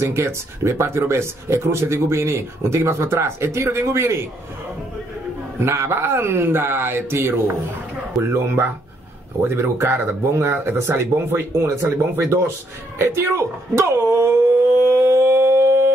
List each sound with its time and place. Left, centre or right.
0.0 s speech: right
5.6 s speech: right
8.2 s speech: right
14.8 s a sound: right